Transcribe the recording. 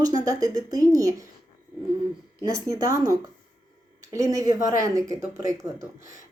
Можна дати дитині на сніданок ліниві вареники, до прикладу.